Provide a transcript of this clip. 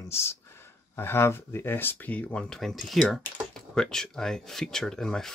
I have the SP120 here, which I featured in my